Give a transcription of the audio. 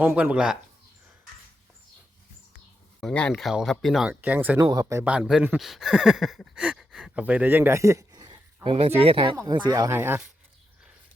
โฮมกันบักละ งานเขาครับพี่น้องแก๊งสนุครับไปบ้านเพิ่น เอาไปได้ยังไง เพิ่นสิเฮ็ดให้เพิ่นสิเอาให้อะ